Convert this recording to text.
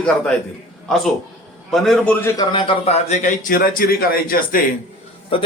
करता येतील. असो, पनीर बुर्जी करण्याकरता जे काही चिराचिरी करायची असते तर.